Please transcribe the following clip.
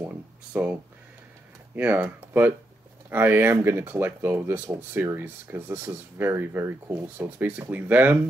One. So, yeah, but I am going to collect, though, this whole series, because this is very, very cool. So it's basically them.